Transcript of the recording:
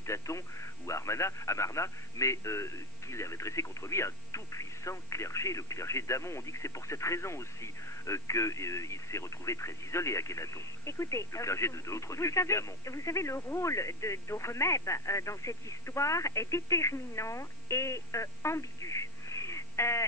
Aton ou Amarna, mais qu'il avait dressé contre lui un tout-puissant clergé, le clergé d'Amon. On dit que c'est pour cette raison aussi qu'il s'est retrouvé très isolé à Akhenaton. Écoutez, le clergé de l'autre dieu qui était Amon. Vous savez, le rôle d'Horemheb dans cette histoire est déterminant et ambigu.